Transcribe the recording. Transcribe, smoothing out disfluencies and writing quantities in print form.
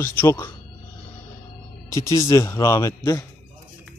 Çok titizdi rahmetli.